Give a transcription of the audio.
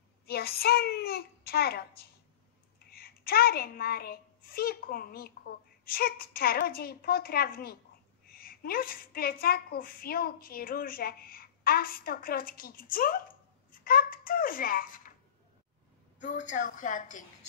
Wiosenny czarodziej. Czary mary, fiku miku, szedł czarodziej po trawniku. Niósł w plecaku fiołki, róże, a stokrotki gdzie? W kapturze. Rzucał kwiaty.